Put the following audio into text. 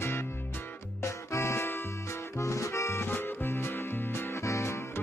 (no speech)